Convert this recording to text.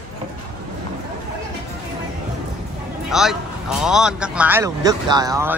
Ơi, anh cắt máy luôn chứ trời ơi.